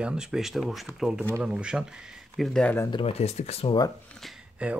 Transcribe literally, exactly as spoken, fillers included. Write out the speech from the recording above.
Yanlış, beşte boşluk doldurmadan oluşan bir değerlendirme testi kısmı var. E,